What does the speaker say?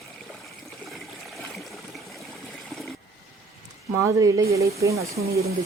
மாதுளையில் இலைப்பேன் அசுவினி இருந்துச்சு.